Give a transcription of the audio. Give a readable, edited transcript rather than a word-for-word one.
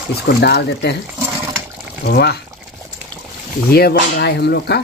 इसको डाल देते हैं। वाह, ये बन रहा है हम लोग का।